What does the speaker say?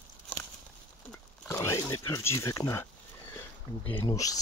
Kolejny prawdziwek na długiej nóżce.